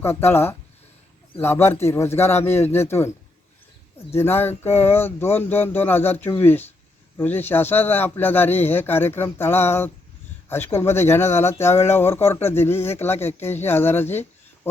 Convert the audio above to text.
तळा लाभार्थी रोजगार हमी योजनेतून दिनांक 2/2/2024 रोजी शासन आपल्या दारी हे कार्यक्रम तळा हायस्कूलमध्ये घेण्यात आला. त्यावेळेला वर्क ऑर्डर दिली 1,81,000ची.